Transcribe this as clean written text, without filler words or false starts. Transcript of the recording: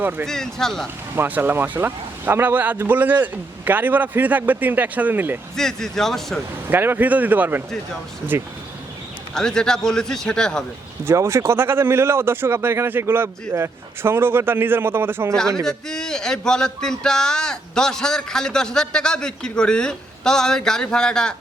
পারবে। জি ইনশাল্লাহ। মাশাআল্লাহ মাশাআল্লাহ। আমরা আজ বললেন যে গাড়ি ভাড়া ফ্রি থাকবে তিনটা একসাথে নিলে। জি জি জি অবশ্যই। গাড়ি ভাড়া ফ্রি তো দিতে পারবেন? জি জি অবশ্যই। জি, আমি যেটা বলেছি সেটাই হবে। জি অবশ্যই, কথা কাজে মিল হলে দর্শক আপনার এখানে সেগুলো সংগ্রহ করে তার নিজের মতামতে সংগ্রহ করে আমি নেবে। যদি এই বলের তিনটা 10,000 খালি 10,000 টাকা বিক্রি করি, তাও আমি গাড়ি ভাড়াটা।